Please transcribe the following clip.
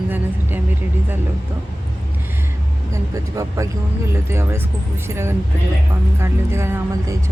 जाण्यासाठी आम्ही रेडी झालो होतो. गणपती बाप्पा घेऊन गेलो होतो. यावेळेस खूप उशिरा गणपती बाप्पा आम्ही काढले होते, कारण आम्हाला त्याच्या.